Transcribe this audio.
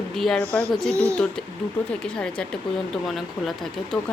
Deer park হচ্ছে 2টো থেকে 4:30 পর্যন্ত মনে খোলা থাকে। তো ওখানে।